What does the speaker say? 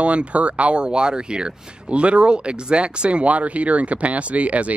Per hour water heater. Literal exact same water heater and capacity as a